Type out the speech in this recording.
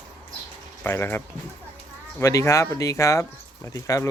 ไปแล้วครับ สวัสดีครับสวัสดีครับสวัสดีครับ.